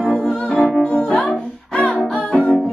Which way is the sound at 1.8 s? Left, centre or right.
Left.